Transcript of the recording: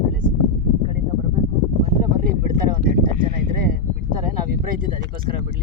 Palace. ಈ ಕಡೆಯಿಂದ ಬರಬೇಕು, ಬಂದರೆ ಬರ್ರಿ, ಬಿಡ್ತಾರೆ. ಒಂದು 8-10 ಜನ ಇದ್ದರೆ ಬಿಡ್ತಾರೆ. ನಾವಿಬ್ಬರೇ ಇದ್ದಿದ್ದು, ಅದಕ್ಕೋಸ್ಕರ ಬಿಡಲಿಲ್ಲ.